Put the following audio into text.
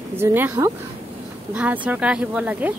যোনে হওক, ভাল চৰকাৰ আহিব লাগে।